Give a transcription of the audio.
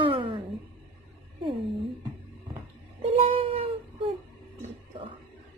Kailangan ko dito.